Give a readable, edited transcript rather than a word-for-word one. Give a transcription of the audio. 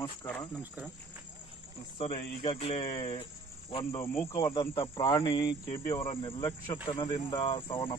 ನಮಸ್ಕಾರ. ನಮಸ್ಕಾರ ಸರ್. ಈಗಾಗಲೇ ಒಂದು ಮೂಕವಾದಂತ ಪ್ರಾಣಿ ಕೆಬಿ ಅವರ ನಿರ್ಲಕ್ಷ್ಯತನದಿಂದ.